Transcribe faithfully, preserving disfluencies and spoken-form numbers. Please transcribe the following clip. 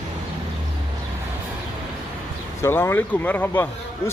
Selamünaleyküm, merhaba.